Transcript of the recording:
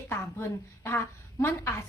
ตามเพิ่นนะคะ มันอาจ